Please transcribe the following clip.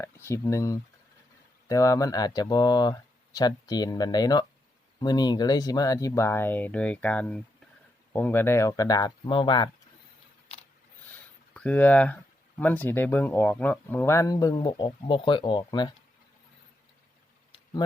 คลิปหนึ่ง แต่ว่ามันอาจจะบ่ชัดเจนปานใดเนาะ มื้อนี้ก็เลยสิมาอธิบายโดยการ ผมก็ได้เอากระดาษมาวาด เพื่อมันสิได้เบิ่งออกเนาะ มื้อวานเบิ่งบ่ออก บ่ค่อยออกนะ